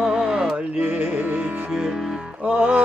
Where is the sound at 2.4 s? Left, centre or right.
Right.